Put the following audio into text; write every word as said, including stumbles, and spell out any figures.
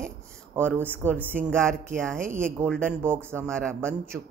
और उसको श्रृंगार किया है। ये गोल्डन बॉक्स हमारा बन चुका।